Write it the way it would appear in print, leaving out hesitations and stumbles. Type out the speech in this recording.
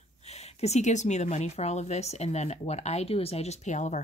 Because he gives me the money for all of this. And then what I do is I just pay all of our